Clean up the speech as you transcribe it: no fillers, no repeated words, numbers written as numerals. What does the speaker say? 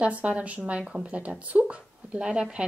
Das war dann schon mein kompletter Zug. Hat leider kein